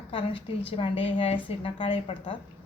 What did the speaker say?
कारण स्टीलचे भांडे ह्या ॲसिडना काळे पडतात.